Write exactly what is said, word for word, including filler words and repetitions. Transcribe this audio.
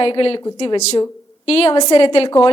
കൈകളിൽ കുത്തിവച്ചു. ഈ അവസരത്തിൽ.